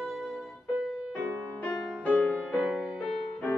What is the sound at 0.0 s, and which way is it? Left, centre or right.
Music, centre.